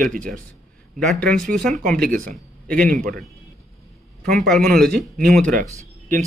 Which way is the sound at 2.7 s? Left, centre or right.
Centre.